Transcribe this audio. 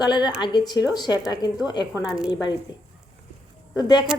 কালারের আগে ছিল, সেটা কিন্তু এখন আর নেই বাড়িতে। তো দেখা।